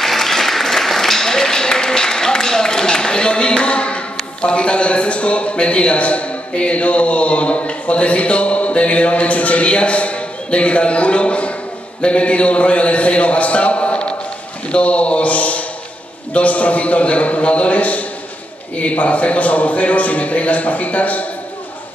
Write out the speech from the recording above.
Es lo mismo, pajitas de refresco metidas en un botecito de biberón de chucherías, le he quitado el culo, le he metido un rollo de celo gastado, dos trocitos de rotuladores y para hacer dos agujeros y metéis las pajitas.